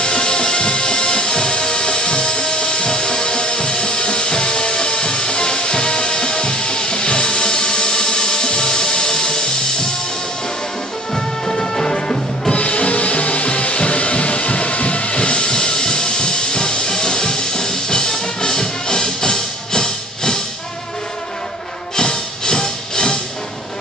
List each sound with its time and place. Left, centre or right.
0.0 s music: left
11.1 s music: centre
12.5 s music: left
21.9 s music: centre